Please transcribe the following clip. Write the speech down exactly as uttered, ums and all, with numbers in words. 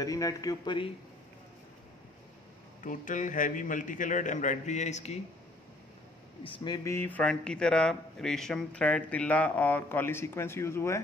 जरी net के ऊपर ही total heavy multi coloured embroidery है इसकी। इसमें भी फ्रंट की तरह रेशम थ्रेड, तिल्ला और कॉली सीक्वेंस यूज़ हुआ है।